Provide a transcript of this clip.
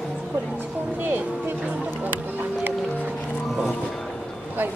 これ打ち込んでテーブルのとこ置いとかんで。